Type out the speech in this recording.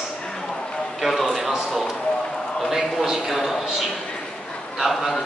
京都を出ますと、梅小路京都西、丹波口。